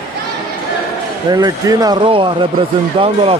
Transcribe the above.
En la esquina roja, representando a la